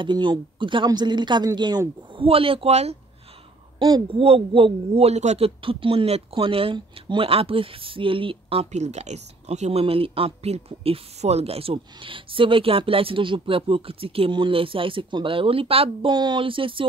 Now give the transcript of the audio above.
Vin yon, li ka kòmsi li ka vin gen yon gwo lekòl, yon gwo, gwo, gwo lekòl ke tout moun nèt konnen. Mwen apresye li anpil, guys. Ok, mwen renmen li anpil pou efò l, guys. So, se vre ke anpil Ayisyen toujou prè pou yo kritike moun lè se Ayisyen ki fè yon bagay, oh, li pa bon, li sesi.